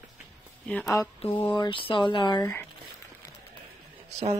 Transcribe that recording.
Yeah, outdoor solar.